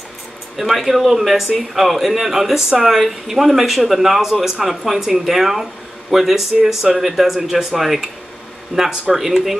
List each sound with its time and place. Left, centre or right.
0.6 s speech: centre
8.7 s speech: right
9.1 s speech: centre